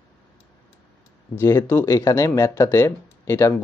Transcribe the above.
যেহেতু এখানে ম্যাথটাতে এটা আমি।